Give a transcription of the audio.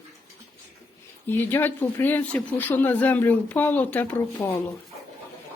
Їдять по принципу, що на землю впало, те пропало.